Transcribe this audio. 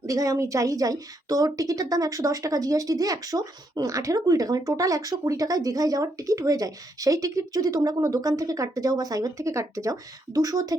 দীঘায় আমি যাই যাই। তো টিকিটের দাম 110 টাকা, জিএসটি দিয়ে 118 20 টাকা, মানে টোটাল 120 টাকায় দীঘায় যাওয়ার টিকিট হয়ে যায়। সেই টিকিট যদি তোমরা কোনো দোকান থেকে কাটতে যাও বা সাইবার থেকে কাটতে যাও, 200 থেকে।